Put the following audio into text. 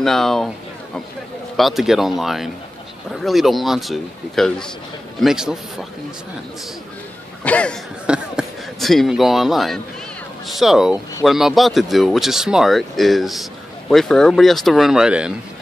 Now, I'm about to get online, but I really don't want to because it makes no fucking sense to even go online. So, what I'm about to do, which is smart, is wait for everybody else to run right in.